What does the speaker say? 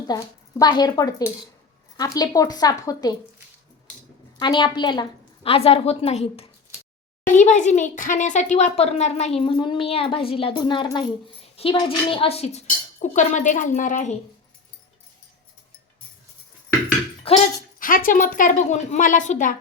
बाहेर पडते, आपले पोट साफ होते आणि आपल्याला आजार होत नाहीत. ही भाजी मी खाण्यासाठी वापरणार नाही, म्हणून मी या भाजीला धुणार नाही. ही भाजी मी अशीच कुकरमध्ये घालणार आहे. खरंच हा चमत्कार बघून मला सुद्धा.